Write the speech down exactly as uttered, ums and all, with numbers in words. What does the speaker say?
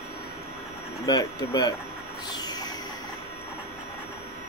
Back to back.